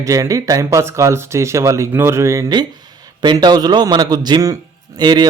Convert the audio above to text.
చేయండి. Timepass calls చేసే వాళ్ళు ఇగ్నోర్ చేయండి. పెంట్ హౌస్లో మనకు జిమ్ ఏరియా.